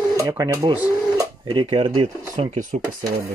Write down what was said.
Nieko nebus. Reikia ardyt, sunkiai sukasi labai.